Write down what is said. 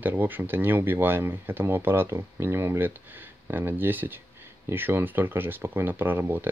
В общем-то, неубиваемый. Этому аппарату минимум лет, наверное, 10. Еще он столько же спокойно проработает.